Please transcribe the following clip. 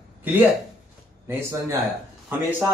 Clear? नहीं समझ में आया? हमेशा।